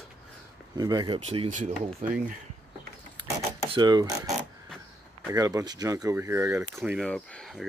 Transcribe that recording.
Let me back up so you can see the whole thing. So I got a bunch of junk over here I got to clean up. I